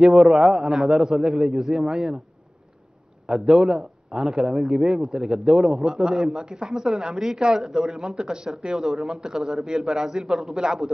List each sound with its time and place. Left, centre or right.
0.0 s speech: centre
1.6 s speech: centre
1.9 s speech: centre
3.3 s a man's voice: centre